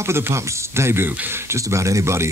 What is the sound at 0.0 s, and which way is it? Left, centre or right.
Speech, right.